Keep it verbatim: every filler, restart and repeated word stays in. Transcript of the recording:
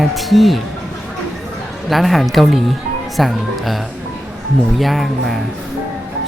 ที่ ร้านอาหารเกาหลีสั่งเอ่อ หมูย่างมา